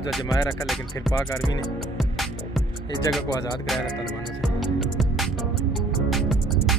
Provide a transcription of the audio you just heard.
जमाया रखा, लेकिन फिर पाक आर्मी ने इस जगह को आज़ाद कराया था तालिबानों से।